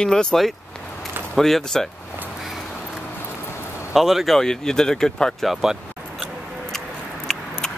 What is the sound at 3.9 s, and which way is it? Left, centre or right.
Speech, centre.